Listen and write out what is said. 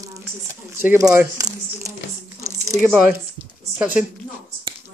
Say goodbye. Say goodbye. Captain.